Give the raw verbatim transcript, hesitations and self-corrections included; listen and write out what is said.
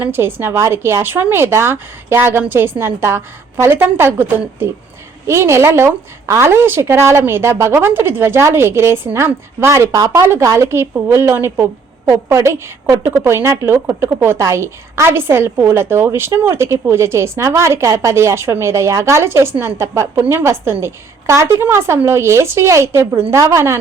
చేసిన వారికి అశ్వమేధ యాగం చేసినంత ఫలితం తగ్గుతుంది. ఈ నెలలో ఆలయ శిఖరాల మీద భగవంతుడి ధ్వజాలు ఎగిరేసిన వారి పాపాలు గాలికి పువ్వుల్లోని పొప్పడి కొట్టుకుపోయినట్లు కొట్టుకుపోతాయి. అవిసె పూలతో విష్ణుమూర్తికి పూజ చేసిన వారికి పది అశ్వమేధ యాగాలు చేసినంత పుణ్యం వస్తుంది. కార్తీక మాసంలో ఏ స్త్రీ అయితే బృందావనాన్ని